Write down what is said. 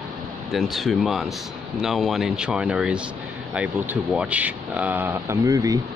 than 2 months. No one in China is able to watch a movie.